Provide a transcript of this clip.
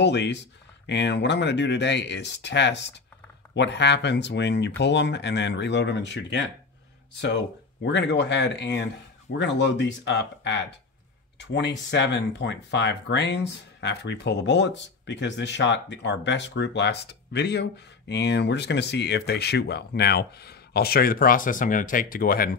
Pull these, and what I'm going to do today is test what happens when you pull them and then reload them and shoot again. So we're going to go ahead and we're going to load these up at 27.5 grains after we pull the bullets, because this shot our best group last video, and we're just going to see if they shoot well. Now, I'll show you the process I'm going to take to go ahead and